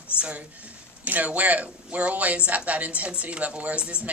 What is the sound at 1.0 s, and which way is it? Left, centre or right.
A woman's voice, right.